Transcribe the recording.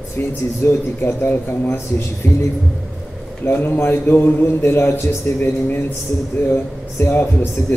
Sfinții Zoti, Catal, Camasie și Filip. La numai 2 luni de la acest eveniment se